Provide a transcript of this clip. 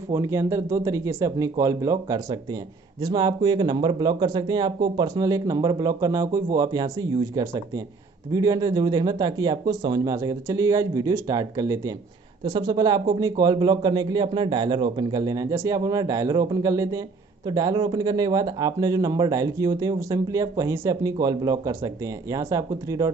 Phone के अंदर दो तरीके से अपनी कॉल ब्लॉक कर सकते हैं, जिसमें आपको एक नंबर ब्लॉक कर सकते हैं, आपको पर्सनल एक नंबर ब्लॉक करना हो कोई, वो आप यहाँ से यूज कर सकते हैं। तो वीडियो अंदर जरूर देखना ताकि आपको समझ में आ सके। तो चलिए guys video start कर लेते हैं। तो सबसे पहले आपको अपनी कॉल ब्लॉक करने के लिए अपना डायलर ओपन कर लेना है। जैसे आप अपना डायलर ओपन कर लेते हैं तो डायलर ओपन करने के बाद आपने जो नंबर डायल किए होते हैं वो सिंपली आप वहीं से अपनी कॉल ब्लॉक कर सकते हैं। यहाँ से आपको 3 डॉट।